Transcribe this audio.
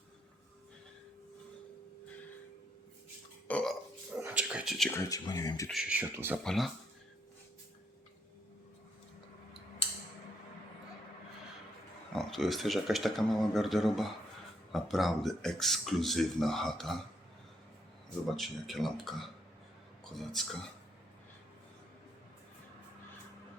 O, czekajcie, czekajcie, bo nie wiem, gdzie tu się światło zapala. O, tu jest też jakaś taka mała garderoba. Naprawdę ekskluzywna chata. Zobaczcie, jaka lampka kozacka.